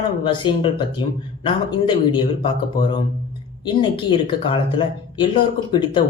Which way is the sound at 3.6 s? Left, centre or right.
Centre.